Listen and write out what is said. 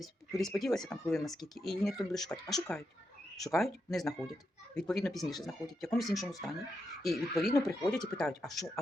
Кудись поділася там хвилин на скільки, і її ніхто не буде шукати. А шукають. Шукають, не знаходять. Відповідно, пізніше знаходять, в якомусь іншому стані. І відповідно приходять і питають, а що, а